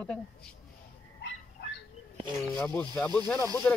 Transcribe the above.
Abu se, abu se, abu se.